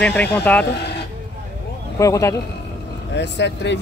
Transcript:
Entrar em contato. Qual é o contato? É 73.